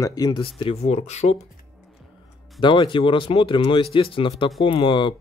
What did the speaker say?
Industry Workshop. Давайте его рассмотрим, но, естественно, в таком